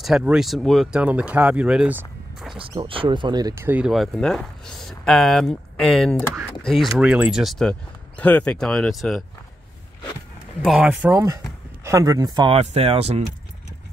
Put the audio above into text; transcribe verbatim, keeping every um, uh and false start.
Had recent work done on the carburetors. Just not sure if I need a key to open that. Um, and he's really just a perfect owner to buy from. hundred and five thousand.